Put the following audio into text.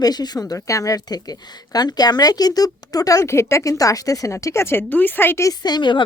বেশি সুন্দর ক্যামেরার থেকে, কারণ ক্যামেরায় কিন্তু টোটাল ঘেরটা কিন্তু আসতেছে না, ঠিক আছে? দুই সাইডেই সেম এভাবে।